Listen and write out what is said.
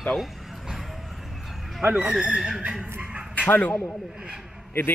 हूँ। Hello hello. ये।